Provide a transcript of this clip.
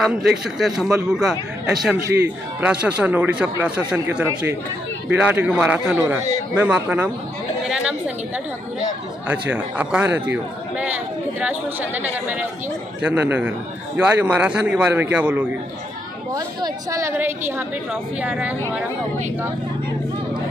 हम देख सकते हैं संबलपुर का एसएमसी प्रशासन, उड़ीसा प्रशासन की तरफ से विराट एक मैराथन हो रहा है। मैम आपका नाम? मेरा नाम संगीता ठाकुर है। अच्छा, आप कहाँ रहती हो? मैं खिदराजपुर चंदन नगर में रहती हूँ। चंदन नगर। जो आज मैराथन के बारे में क्या बोलोगे? बहुत तो अच्छा लग रहा है कि यहाँ पे ट्रॉफी आ रहा है हमारा हॉकी का।